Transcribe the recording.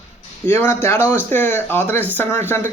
ఏమైనా తేడా వస్తే ఆథరైజ్డ్ సర్వీస్ సెంటర్కి.